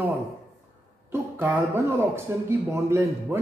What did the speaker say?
तो कार्बन और ऑक्सीजन की बॉन्ड लेंथ।